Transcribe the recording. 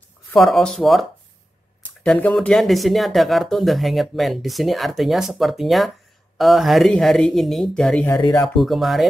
Four of Swords. Dan kemudian di sini ada kartu The Hanged Man. Di sini artinya sepertinya hari-hari ini dari hari Rabu kemarin.